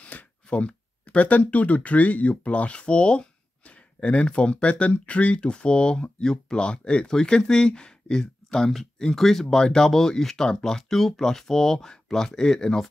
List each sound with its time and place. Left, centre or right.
0.0 s speech: left